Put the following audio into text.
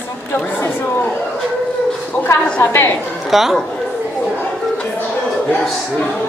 Porque eu preciso... O carro tá aberto? Tá. Eu sei.